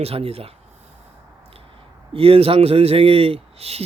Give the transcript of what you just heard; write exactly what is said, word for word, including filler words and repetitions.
산이다. 이현상 선생의 시.